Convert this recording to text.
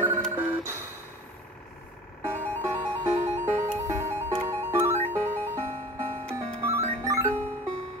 (no speech)